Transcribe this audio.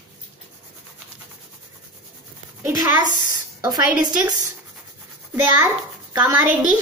It has 5 districts. They are Kamareddy,